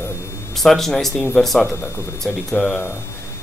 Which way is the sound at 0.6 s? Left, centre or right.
Centre.